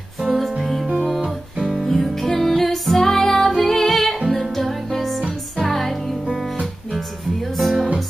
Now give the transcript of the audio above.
Full of people, you can lose sight of it, and the darkness inside you makes you feel so.